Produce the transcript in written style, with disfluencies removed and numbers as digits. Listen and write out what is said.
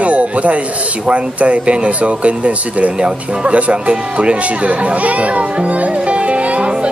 我不太喜欢在表演的时候跟认识的人聊天，我比较喜欢跟不认识的人聊天。